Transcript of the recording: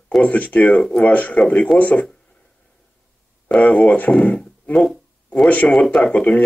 косточки ваших абрикосов. Вот. Ну, в общем, вот так вот у меня.